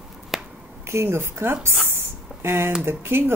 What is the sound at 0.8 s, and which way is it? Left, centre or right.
Speech, right.